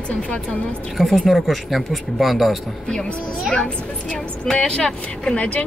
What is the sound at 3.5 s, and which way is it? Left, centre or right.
A woman's voice, left.